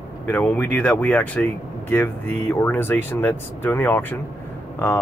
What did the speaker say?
You know, when we do that, we actually give the organization that's doing the auction